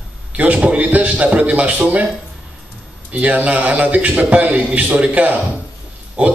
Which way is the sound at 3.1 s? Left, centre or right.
Right.